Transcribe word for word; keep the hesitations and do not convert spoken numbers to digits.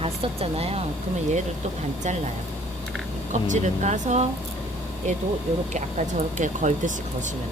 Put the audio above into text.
다 썼잖아요. 그러면 얘를 또 반 잘라요. 껍질을 음. 까서 얘도 요렇게 아까 저렇게 걸듯이 거시면.